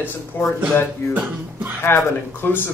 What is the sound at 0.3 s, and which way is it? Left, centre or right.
Speech, left.